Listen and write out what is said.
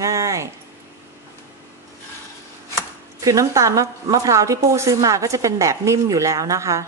ง่าย คือน้ำตาลมะพร้าวที่ปู้ซื้อมาก็จะเป็นแบบนิ่มอยู่แล้วนะคะ